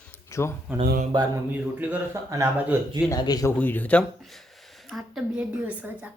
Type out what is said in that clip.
જો, અને બાર મમ્મી રોટલી કરે છે અને આ બાજુ હજી નાગે છે, હુઈ રહ્યો. ચમ? આ તો 2 દિવસ રજા.